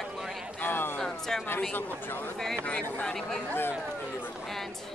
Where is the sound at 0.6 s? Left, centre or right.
Left.